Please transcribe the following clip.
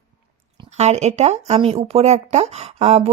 আর এটা আমি উপরে একটা।